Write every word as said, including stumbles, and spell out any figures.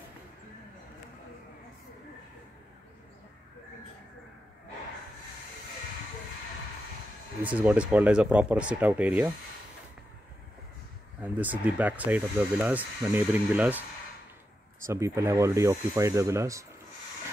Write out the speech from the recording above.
This is what is called as a proper sit-out area. And this is the back side of the villas, the neighboring villas. Some people have already occupied the villas.